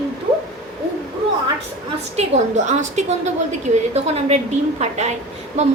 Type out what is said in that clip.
কিন্তু উগ্র আঁশটে গন্ধ। আঁশটে গন্ধ বলতে কী হয়েছে, তখন আমরা ডিম ফাটাই বা।